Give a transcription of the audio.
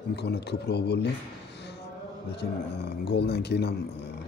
Imkoniyat ko'proq bo'ldi. Lekin goldan keyin ham.